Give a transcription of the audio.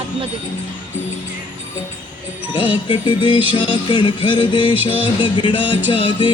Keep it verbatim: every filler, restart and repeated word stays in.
आतमध्ये. राकट देशा, कणखर देशा, दगडाच्या.